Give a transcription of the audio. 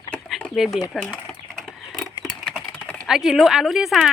เบเบียดพะนะ เอากี่ลูกอ่ะลูกที่สาม